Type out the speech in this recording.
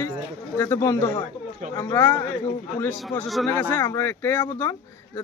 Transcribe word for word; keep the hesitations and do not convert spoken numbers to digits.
যাতে বন্ধ হয়। আমরা পুলিশ প্রশাসনের কাছে আমরা একটাই আবেদন।